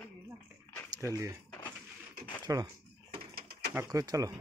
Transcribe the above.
चलिए, छोड़ो, आपको चलो।